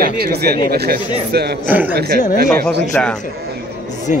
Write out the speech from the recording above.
مزيان بخير. مزيان. خروفه بنت العام. زين.